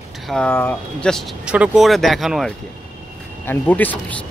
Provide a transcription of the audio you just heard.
Just ছোটো করে দেখানো আর কি। অ্যান্ড বুটি।